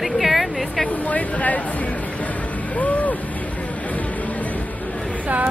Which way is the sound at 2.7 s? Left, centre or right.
Left.